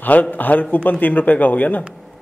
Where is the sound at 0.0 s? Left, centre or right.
Left.